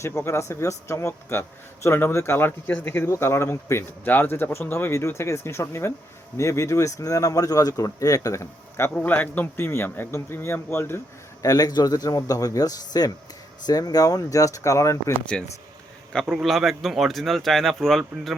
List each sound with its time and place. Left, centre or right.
0.0 s speech: left
9.0 s speech: left
11.4 s speech: left
16.3 s speech: centre